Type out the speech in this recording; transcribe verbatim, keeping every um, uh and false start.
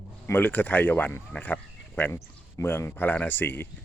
มฤคทายวันนะครับ แขวงเมืองพาราณสี